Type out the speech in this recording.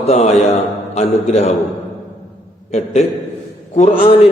മഹത്തായ അനുഗ്രഹവും. 8. ഖുർആനിന്റെ.